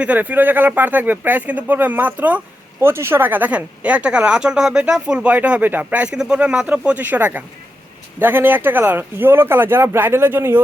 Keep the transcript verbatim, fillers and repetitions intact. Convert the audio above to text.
ভিতরে ফিরোজা কালার পার থাকবে। প্রাইস কিন্তু পড়বে মাত্র পঁচিশশো টাকা। দেখেন এই একটা কালার, আঁচলটা হবে এটা, ফুল বডিটা হবে এটা। প্রাইস কিন্তু পড়বে মাত্র পঁচিশশো টাকা। দেখেন এই একটা colour, yellow colour, যারা ব্রাইডালের জন্য।